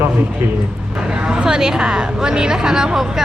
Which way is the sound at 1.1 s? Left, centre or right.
Right.